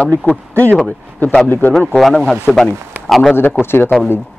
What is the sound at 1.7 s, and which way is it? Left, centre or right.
A man's voice, centre.